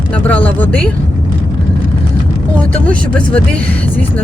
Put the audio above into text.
Набрала води. О, тому що без води, звісно.